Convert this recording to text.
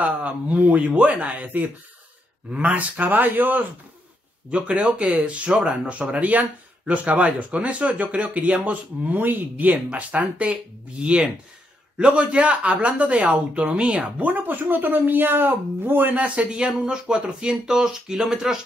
Muy buena, es decir, más caballos, yo creo que sobran, nos sobrarían los caballos. Con eso yo creo que iríamos muy bien, bastante bien. Luego ya hablando de autonomía, bueno, pues una autonomía buena serían unos 400 kilómetros.